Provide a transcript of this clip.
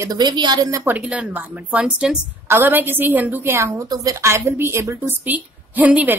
The way we are in the particular environment. For instance, अगर मैं किसी हिंदू के यहाँ हूँ तो फिर I will be able to speak Hindi very.